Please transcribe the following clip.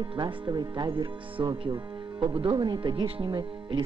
Пластовий табір «Сокіл», побудований тодішніми.